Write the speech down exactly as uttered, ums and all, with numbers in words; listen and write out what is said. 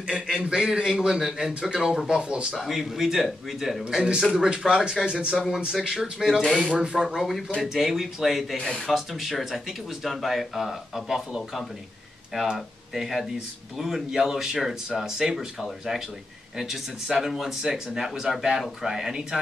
In- invaded England and, and took it over Buffalo style. We, we did, we did. It was a, And you said the Rich Products guys had seven one six shirts made up The day- and were in front row when you played? The day we played, they had custom shirts. I think it was done by uh, a Buffalo company. Uh, they had these blue and yellow shirts, uh, Sabres colors actually, and it just said seven one six, and that was our battle cry. Anytime.